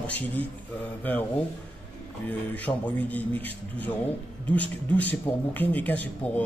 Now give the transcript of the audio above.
6 lits, 20 euros. Chambre 8 lits mixte, 12 euros. 12 c'est pour Booking et 15 c'est pour.